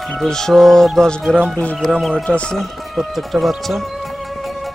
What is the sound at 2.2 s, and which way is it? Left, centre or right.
Speech, centre.